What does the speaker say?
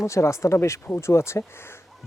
হচ্ছে রাস্তাটা বেশ উঁচু আছে।